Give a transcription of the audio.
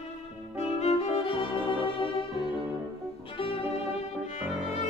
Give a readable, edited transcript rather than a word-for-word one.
(no speech)